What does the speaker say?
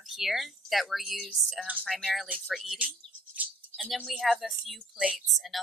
Here that were used primarily for eating. And then we have a few plates and